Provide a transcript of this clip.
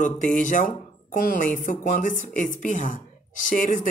Proteja-o com um lenço quando espirrar. Cheiros.